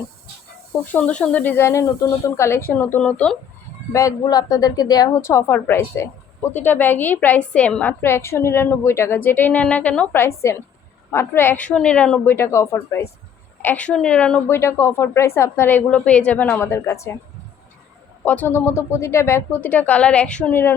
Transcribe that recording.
খুব সুন্দর সুন্দর ডিজাইনের নতুন নতুন কালেকশন, নতুন নতুন ব্যাগগুলো আপনাদেরকে দেওয়া হচ্ছে অফার প্রাইসে। প্রতিটা ব্যাগই প্রাইস সেম, মাত্র 199 টাকা। যেটাই নেন না কেন প্রাইস সেম, মাত্র 199 টাকা অফার প্রাইস। 199 টাকা অফার প্রাইসে আপনারা এগুলো পেয়ে যাবেন আমাদের কাছে। পছন্দ মতো প্রতিটা ব্যাগ, প্রতিটা কালার 199।